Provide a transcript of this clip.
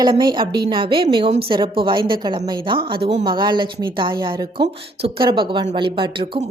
கிழமை அப்படின்னாவே மிகவும் சிறப்பு வாய்ந்த கிழமை தான். அதுவும் மகாலட்சுமி தாயாருக்கும் சுக்கிர பகவான் வழிபாட்டிற்கும்.